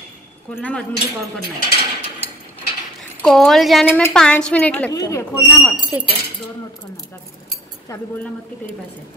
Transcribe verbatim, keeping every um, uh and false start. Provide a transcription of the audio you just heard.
खोलना मत, मुझे कॉल करना है। कॉल जाने में पाँच मिनट लगते हैं। ठीक है, खोलना मत। ठीक है। डोर मत खोलना, चाबी चाबी बोलना मत कि तेरे पास है।